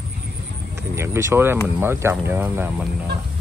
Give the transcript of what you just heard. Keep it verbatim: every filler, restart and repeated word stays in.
Thì những cái số đó mình mới trồng cho nên là mình.